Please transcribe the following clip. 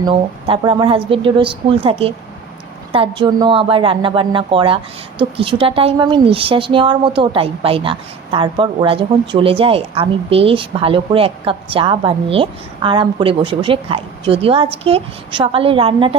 তারপর আমার হাজব্যান্ডেরও স্কুল থাকে, তার জন্য আবার রান্না বান্না করা, তো কিছুটা টাইম আমি নিঃশ্বাস নেওয়ার মতো টাইম পাই না। তারপর ওরা যখন চলে যায়, আমি বেশ ভালো করে এক কাপ চা বানিয়ে আরাম করে বসে বসে খাই। যদিও আজকে সকালের রান্নাটা।